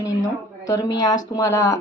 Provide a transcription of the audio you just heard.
तर मी आज तुम्हाला.